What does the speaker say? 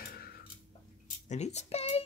And it's